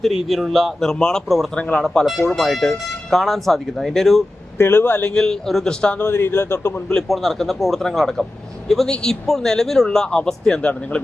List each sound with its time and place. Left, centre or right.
0.0 s a man's voice: centre
0.9 s speech: centre
1.8 s speech: centre
2.0 s a man's voice: centre
4.5 s speech: left
5.1 s speech: centre
5.6 s speech: centre
6.1 s a man's voice: left
7.1 s a man's voice: centre